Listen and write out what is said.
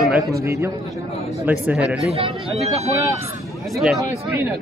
معكم الفيديو، الله يسهل عليه. هذيك أخويا، هذيك أخويا 70,000.